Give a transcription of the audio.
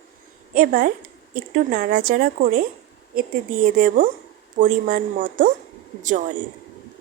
এবার একটু নাড়াচাড়া করে এতে দিয়ে দেব পরিমাণ মতো জল।